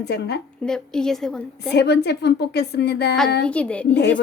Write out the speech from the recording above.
번째인가? 네, 이게 세 번째. 세 번째 분 뽑겠습니다. 아, 이게 네. 네. 이게.